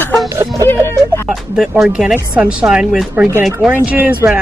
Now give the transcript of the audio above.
The organic sunshine with organic oranges, red